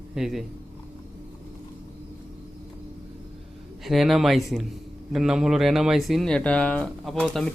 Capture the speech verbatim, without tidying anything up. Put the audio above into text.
এই যে রেনামাইসিন, এটার নাম হলো রেনামাইসিন। এটা আপাতত আমি।